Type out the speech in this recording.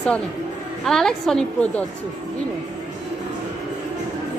Sunny. And I like Sunny product too.